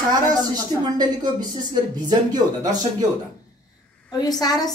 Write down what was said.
सारा सृष्टि मण्डलीको विशेष गरी भिजन के हो त, दर्शन के हो त? अब यो सारा।